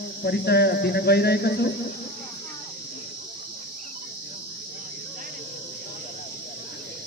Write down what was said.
परिचय दिन गइरहेको छु।